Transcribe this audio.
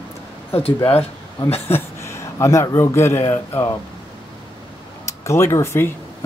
Not too bad. I'm not real good at calligraphy.